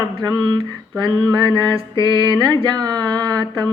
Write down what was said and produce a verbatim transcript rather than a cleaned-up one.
ത്വന്മനസ്തേന ജാതം.